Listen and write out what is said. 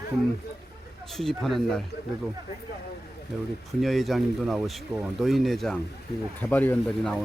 수집하는 날, 그래도 우리 부녀회장님도 나오시고 노인회장 그리고 개발위원들이.